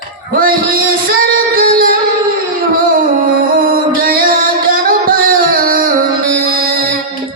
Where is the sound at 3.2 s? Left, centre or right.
Right.